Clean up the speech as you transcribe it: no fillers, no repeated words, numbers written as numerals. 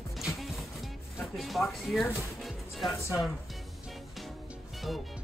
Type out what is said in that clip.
Got this box here. It's got some, oh.